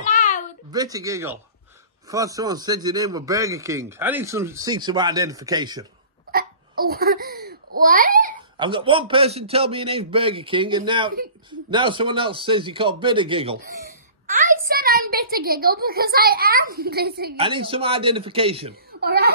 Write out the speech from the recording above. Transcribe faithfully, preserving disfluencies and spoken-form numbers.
Loud. Bittergiggle. Thought someone said your name was Burger King. I need some seek some identification. What? I've got one person tell me your name's Burger King, and now, now someone else says you're called Bittergiggle. I said I'm Bittergiggle because I am Bittergiggle. I need some identification. All right.